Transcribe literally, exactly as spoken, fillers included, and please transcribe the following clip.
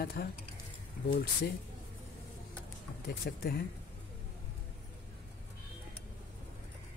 था बोल्ट से, आप देख सकते हैं।